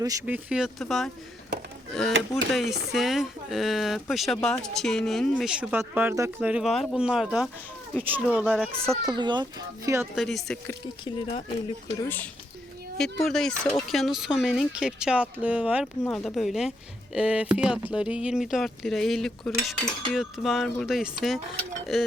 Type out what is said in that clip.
Kuruş bir fiyatı var. Burada ise Paşabahçe'nin meşrubat bardakları var. Bunlar da üçlü olarak satılıyor. Fiyatları ise 42 lira 50 kuruş. Evet, burada ise Okyanus Home'nin kepçe altlığı var. Bunlar da böyle fiyatları 24 lira 50 kuruş bir fiyatı var. Burada ise